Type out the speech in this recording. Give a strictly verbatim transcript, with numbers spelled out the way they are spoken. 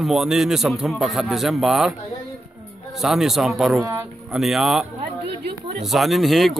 Mo ni ni samthum pakhat December sani samparu ania zanin hi.